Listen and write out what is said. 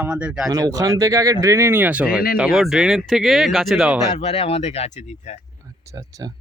আমাদের গাছে। মানে ওখান থেকে আগে ড্রেনে নিয়ে আসা হয়, তারপর ড্রেনের থেকে গাছে দেওয়া হয়, তারপরে আমাদের গাছে দিতে হয়। আচ্ছা আচ্ছা।